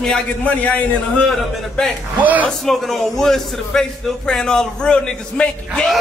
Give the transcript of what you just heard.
Me, I get money, I ain't in the hood, I'm in the bank. What? I'm smoking on woods to the face, still praying all the real niggas make it. Yeah.